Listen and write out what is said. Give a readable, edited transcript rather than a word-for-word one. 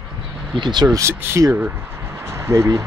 You can sort of hear, maybe.